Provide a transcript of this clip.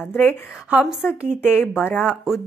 ಅಂದ್ರೆ ಹಂಸಗೀತೆ, ಬರ.